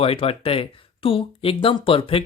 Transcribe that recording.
वाईट वाटतंय. तू एकदम परफेक्ट.